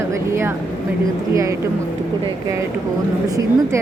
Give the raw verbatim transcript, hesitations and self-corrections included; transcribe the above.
വലിയ മെഴുകുതിരിയായിട്ടും മുത്തുക്കുടയൊക്കെ ആയിട്ട് പോകുന്നു. പക്ഷെ ഇന്ന്.